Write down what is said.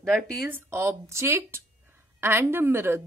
That is object and the mirror.